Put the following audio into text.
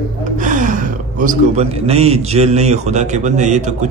उसको बंद नहीं, जेल नहीं है खुदा के बंदे, ये तो कुछ।